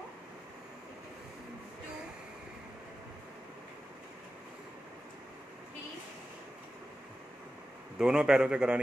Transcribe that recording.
2 3। दोनों पैरों से करानी।